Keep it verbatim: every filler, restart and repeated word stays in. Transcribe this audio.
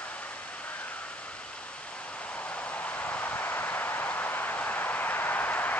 (no speech)